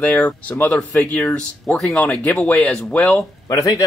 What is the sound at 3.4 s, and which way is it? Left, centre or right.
Speech, left.